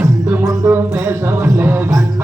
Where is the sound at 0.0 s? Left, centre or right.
Right.